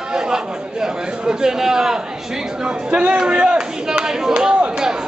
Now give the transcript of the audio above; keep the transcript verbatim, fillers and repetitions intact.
Yeah, we're doing uh, Delirious! She's No Angel. Come on. Okay.